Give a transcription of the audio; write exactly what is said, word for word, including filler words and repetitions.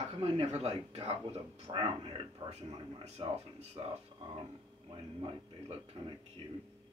How come I never like got with a brown-haired person like myself and stuff? Um, when like they look kinda cute.